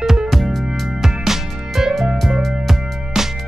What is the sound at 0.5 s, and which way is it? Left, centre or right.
Music, centre.